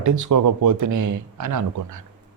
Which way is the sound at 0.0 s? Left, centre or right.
Right.